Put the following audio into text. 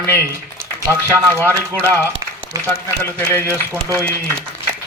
పక్షాన వారికి కూడా కృతజ్ఞతలు తెలియజేసుకుంటూ ఈ.